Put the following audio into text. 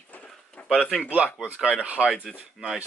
But I think black ones kind of hides it nice.